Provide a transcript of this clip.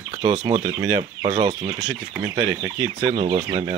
Кто смотрит меня, пожалуйста, напишите в комментариях, какие цены у вас на мясо.